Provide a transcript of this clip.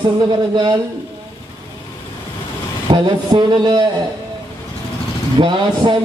എന്ന് പറഞ്ഞാൽ പലസ്തീനിലെ ഗാസ.